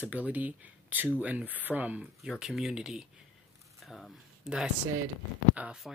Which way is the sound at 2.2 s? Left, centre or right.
Centre.